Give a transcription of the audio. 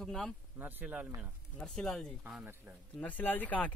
शुभ नाम? नरसीलाल मीणा। नरसीलाल जी। हाँ, नरसीलाल। तो नरसीलाल जी कहाँ के?